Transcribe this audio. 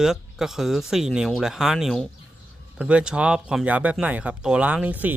ลือกก็คือ 4 นิ้วและ 5 นิ้ว เพื่อนๆชอบความยาวแบบไหนครับ ตัวล่างนี่ 4